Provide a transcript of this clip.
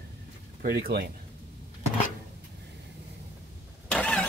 Pretty clean.